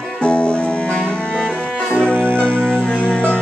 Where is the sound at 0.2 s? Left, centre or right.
Left.